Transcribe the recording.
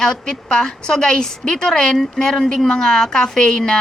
Outfit pa. So guys, dito rin, meron ding mga cafe na